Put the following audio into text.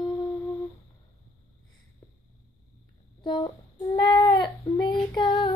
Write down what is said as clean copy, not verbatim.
Don't let me go.